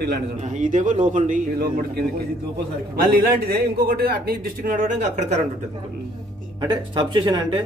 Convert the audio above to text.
ఇలాంటిది ఉంటుంది. ఇదేమో లోపల. ఇది లోపల కిందకి. మళ్ళీ ఇలాంటిదే ఇంకొకటి అటు డిస్ట్రిక్ట్ నడవడానికి అక్కడ కరెంట్ ఉంటుంది ఇంకోటి. అంటే సబ్స్టేషన్ అంటే.